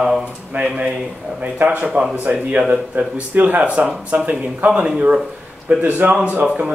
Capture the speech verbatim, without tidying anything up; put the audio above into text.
Um, may, may, uh, may touch upon this idea that, that we still have some, something in common in Europe, but the zones of